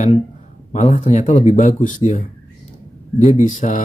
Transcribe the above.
Malah ternyata lebih bagus dia. Dia bisa.